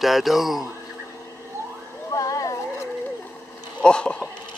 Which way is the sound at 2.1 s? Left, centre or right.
Left.